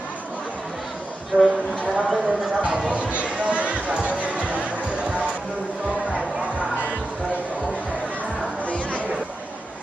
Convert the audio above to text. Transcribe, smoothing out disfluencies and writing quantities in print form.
เชิญนะครับได้เลยนะครับ